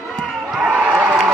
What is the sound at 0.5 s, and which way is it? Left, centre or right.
Speech, centre.